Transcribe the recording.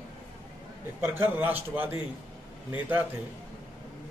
एक प्रखर राष्ट्रवादी नेता थे।